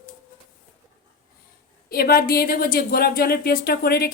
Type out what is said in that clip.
এবার দিয়ে দেবো যে গোলাপ জলের পেস্টটা করে রেখে।